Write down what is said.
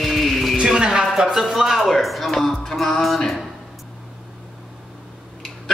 2.5 cups of flour. Come on, come on in.